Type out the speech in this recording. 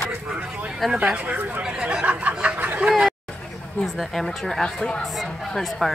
And the back. Yeah. These are the amateur athletes. There's bar.